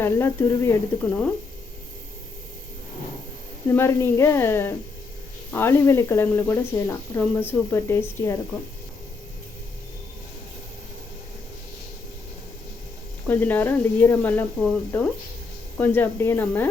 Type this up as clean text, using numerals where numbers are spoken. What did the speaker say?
நல்லா துருவி எடுத்துக்கணும். இந்த மாதிரி நீங்கள் ஆளிவிதை கிழங்குல கூட செய்யலாம். ரொம்ப சூப்பர் டேஸ்டியாக இருக்கும். கொஞ்ச நேரம் அந்த ஈரமெல்லாம் போகட்டும். கொஞ்சம் அப்படியே நம்ம